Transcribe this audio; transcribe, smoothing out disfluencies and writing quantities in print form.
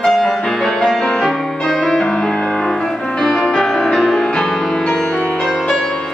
(no speech)